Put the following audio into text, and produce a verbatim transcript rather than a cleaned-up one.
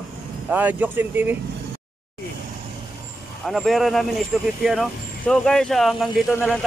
Uh, Jokes M T V. Ang nabayaran namin is two fifty ano. So guys, uh, hanggang dito na lang tayo.